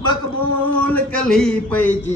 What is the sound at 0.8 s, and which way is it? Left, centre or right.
Speech, centre.